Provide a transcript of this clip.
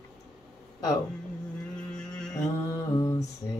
Oh. Oh, say.